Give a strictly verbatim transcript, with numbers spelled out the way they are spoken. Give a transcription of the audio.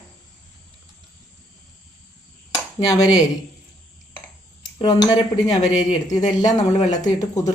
ഞവരയരി ഒരു ഒന്നര പിടി ഞവരരി എടുത്ത് ഇതെല്ലാം നമ്മൾ വെള്ളത്തിൽ ഇട്ട് കുതിർ.